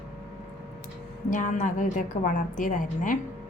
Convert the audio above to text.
ഞാൻ നഖം ഇതൊക്കെ വളർത്തിയതായിരുന്നേ.